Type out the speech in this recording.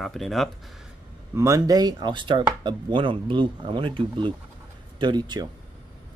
Wrapping it up. Monday, I'll start one on blue. I want to do blue. 32.